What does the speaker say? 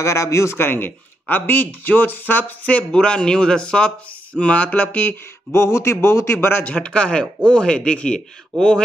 अगर आप यूज़ करेंगे। अभी जो सबसे बुरा न्यूज़ है, सब मतलब कि बहुत ही बड़ा झटका है, वो है, देखिए वो।